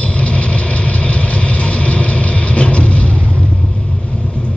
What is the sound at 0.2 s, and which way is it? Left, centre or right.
Vehicle, left.